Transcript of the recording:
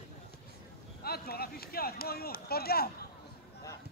Ancora, fischiato, mo io. Torniamo.